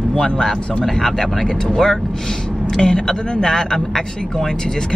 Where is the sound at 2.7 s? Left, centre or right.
Left.